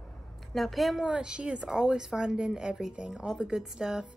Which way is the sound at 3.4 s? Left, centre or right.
Centre.